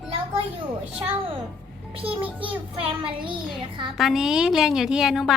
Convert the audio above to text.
แล้วก็อยู่ช่องพี่มิกกี้แฟมิลี่นะครับ ตอนนี้เรียนอยู่ที่อนุบา